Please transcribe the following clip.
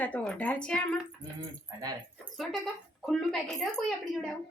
તો 18 છે આમાં. 18. 100% ખુલ્લું પેકેટ હોય કોઈ આપણી જોડે આવું?